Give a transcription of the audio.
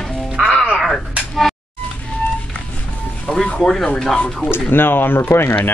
Arrgh! Are we recording or are we not recording? No, I'm recording right now.